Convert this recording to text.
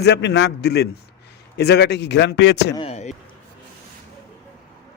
যে আপনি নাক দিলেন, এ জায়গাটা কি ঘ্রাণ পেয়েছেন? হ্যাঁ।